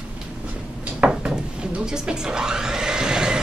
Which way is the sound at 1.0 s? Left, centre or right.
Right.